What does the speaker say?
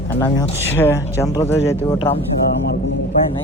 আমি হচ্ছে চন্দ্রতে যেতে ট্রাম ছাড়া আমার কোনো উপায় নাই।